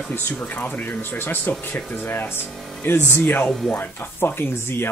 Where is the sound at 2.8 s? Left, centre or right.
Left.